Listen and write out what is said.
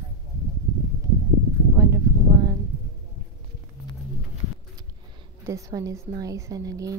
Wonderful one. This one is nice, and again.